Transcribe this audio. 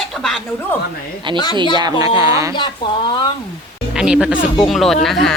กบาทหนูดู อันนี้คือยำนะคะ ย่าปอง อันนี้เพิ่นก็สิปรุงรสนะคะ